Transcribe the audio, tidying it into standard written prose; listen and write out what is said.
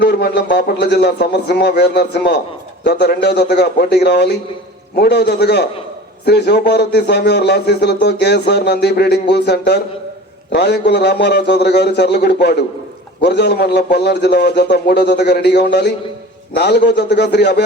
మండలం బాపట్ల జిల్లా సమరసింహ వీరనరసింహ జత రెండవ జతగా పోటీకి రావాలి. మూడవ జతగా శ్రీ శివపార్వతి స్వామి వారి ఆశీస్సులతో KSR Nandi breeding bull centre Rayankula Ramarao Chowdary గారు, చర్లగుడిపాడు, గురజాల మండలం పల్నాడు జిల్లా వారి జత మూడో జతగా రెడీగా ఉండాలి. నాలుగో జతగా శ్రీ అభయ